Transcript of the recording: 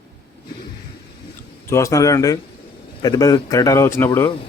చూస్తున్నారు కదండి, పెద్ద పెద్ద కెరటాలు వచ్చినప్పుడు.